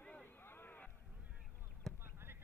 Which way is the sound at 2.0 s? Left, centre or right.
Right.